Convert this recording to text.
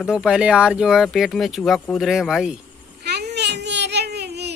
दो पहले यार, जो है पेट में चूहा कूद रहे हैं भाई। मेरे।